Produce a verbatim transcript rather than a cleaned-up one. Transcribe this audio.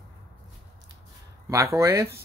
Microwaves.